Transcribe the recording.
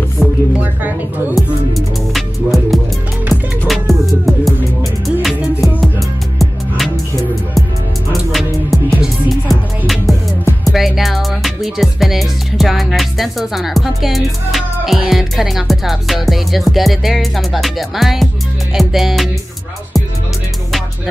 More carving tools. Right away. Talk to us at the Glue stencil. I'm Karen Webb. I'm running because It just seems like the right thing to do. Right now, we just finished drawing our stencils on our pumpkins and cutting off the top. So they just gutted theirs. I'm about to gut mine. And then we're